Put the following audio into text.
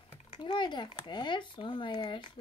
Jaj, de fest, oh my gosh.